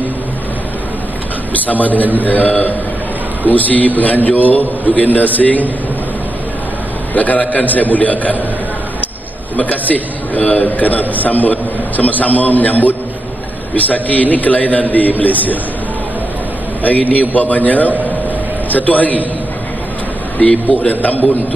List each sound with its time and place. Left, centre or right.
1.7 s a man's voice: left
7.2 s a man's voice: left
9.6 s a man's voice: left
16.8 s a man's voice: left
20.3 s a man's voice: left